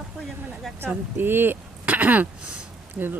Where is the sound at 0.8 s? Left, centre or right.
Right.